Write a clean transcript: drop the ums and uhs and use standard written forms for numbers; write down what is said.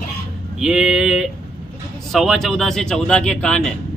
ये 14.25 से 14 के कान है।